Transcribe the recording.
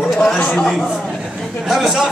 As you leave. How was that?